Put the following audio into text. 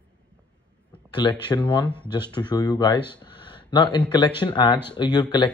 Collection one, just to show you guys. Now in collection ads, your collection